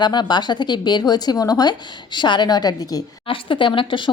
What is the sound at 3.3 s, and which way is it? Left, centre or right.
Speech, left.